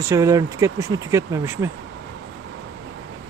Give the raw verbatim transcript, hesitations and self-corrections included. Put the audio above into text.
Çerçevelerini tüketmiş mi tüketmemiş mi?